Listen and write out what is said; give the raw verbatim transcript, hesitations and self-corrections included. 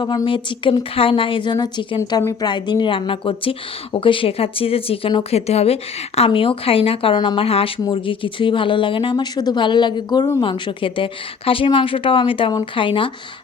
আমার মেয়ে চিকেন খায় না, এই জন্য চিকেনটা আমি প্রায় দিনই রান্না করছি। ওকে শেখাচ্ছি যে চিকেনও খেতে হবে। আমিও খাই না, কারণ আমার হাঁস মুরগি কিছুই ভালো লাগে না। আমার শুধু ভালো লাগে গরুর মাংস খেতে। খাসির মাংসটাও আমি তেমন খাই না।